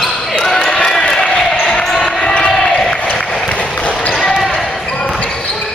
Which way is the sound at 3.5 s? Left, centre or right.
Left.